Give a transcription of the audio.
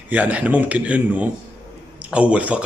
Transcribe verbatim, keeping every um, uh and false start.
يعني إحنا ممكن انه أول فقره.